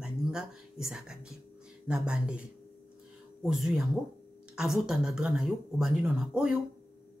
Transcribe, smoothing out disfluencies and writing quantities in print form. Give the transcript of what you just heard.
Baninga ezalaka bien. Na bandeli, ozwi yango, avotanda drap na yo, obandi no na oyo.